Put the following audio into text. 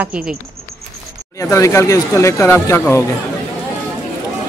की गई। यात्रा निकाल के इसको लेकर आप क्या कहोगे?